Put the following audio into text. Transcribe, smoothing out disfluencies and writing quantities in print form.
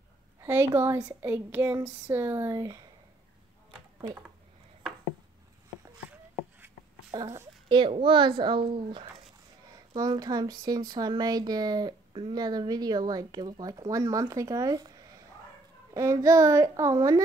Hey guys, again, so wait. It was a long time since I made another video, like it was like 1 month ago. And though, oh,